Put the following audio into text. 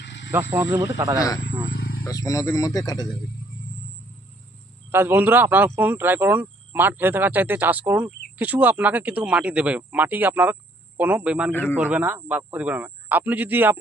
10-15 দিনের মধ্যে কাটা যাবে। হ্যাঁ। 10-15 দিনের মধ্যে কাটা যাবে। তাই বন্ধুরা, আপনারা ফোন ট্রাই করুন, মাঠ ফেলে থাকার চাইতে চাষ করুন। কিছু আপনাকে কিন্তু মাটি দেবে, মাটি আপনার কোনো বেমানগিরি করবে না বা ক্ষতি করবে না। আপনি যদি।